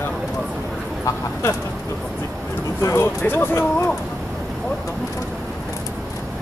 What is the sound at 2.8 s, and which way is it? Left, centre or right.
Speech, left.